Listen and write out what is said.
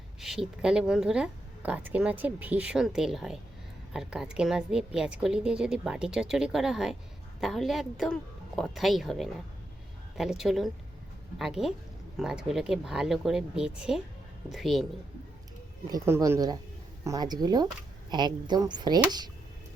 শীতকালে বন্ধুরা কাচকে মাছে ভীষণ তেল হয়, আর কাচকে মাছ দিয়ে পেঁয়াজকলি দিয়ে যদি বাটি চচ্চড়ি করা হয় তাহলে একদম কথাই হবে না। তাহলে চলুন আগে মাছগুলোকে ভালো করে বেছে ধুয়ে নিই। দেখুন বন্ধুরা, মাছগুলো একদম ফ্রেশ।